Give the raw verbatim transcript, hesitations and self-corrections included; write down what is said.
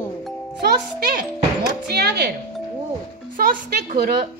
そして持ち上げる。そして来る。